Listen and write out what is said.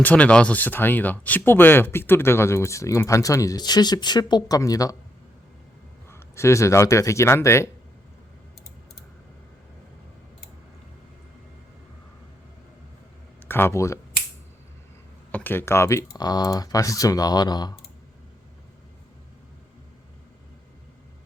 반천에 나와서 진짜 다행이다. 10뽑에 픽돌이 돼가지고 진짜 이건 반천이지. 77뽑 갑니다. 슬슬 나올 때가 되긴 한데. 가보자. 오케이, 까비. 아, 빨리 좀 나와라.